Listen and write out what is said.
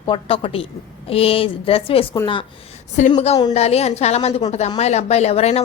పొట్ట ఒకటి, ఏ డ్రెస్ వేసుకున్నా స్లిమ్గా ఉండాలి అని చాలామందికి ఉంటుంది. అమ్మాయిలు అబ్బాయిలు ఎవరైనా.